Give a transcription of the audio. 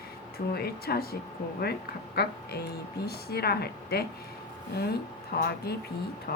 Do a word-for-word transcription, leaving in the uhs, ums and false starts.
두 일차식 곱을 각각 a, b, c라 할 때 a 더하기 b.